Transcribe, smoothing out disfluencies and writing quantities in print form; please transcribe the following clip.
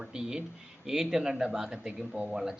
48,800 ഭാഗത്തേക്കും പോകാനുള്ള.